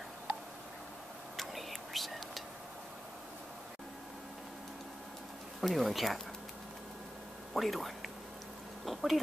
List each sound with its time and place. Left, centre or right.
1.3 s whispering: centre
5.6 s speech: centre
7.5 s speech: centre